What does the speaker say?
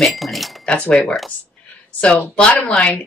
Make money. That's the way it works. So bottom line